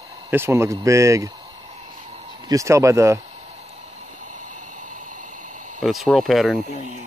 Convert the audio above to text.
This one looks big. You just tell by the swirl pattern.